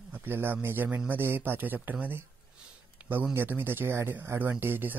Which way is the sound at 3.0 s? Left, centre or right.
Centre.